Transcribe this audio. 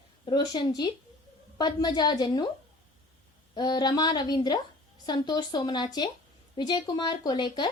Roshan Jeet, Padmaja Jannu, Rama Ravindra, Santosh ಸೋಮನಾಚೆ, Vijayakumar ಕೋಲೇಕರ್.